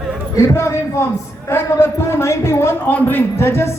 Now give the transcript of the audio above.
Ibrahim Farms, tag number 291 on ring. Judges.